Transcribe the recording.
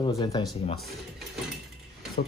れを全体にしていきます。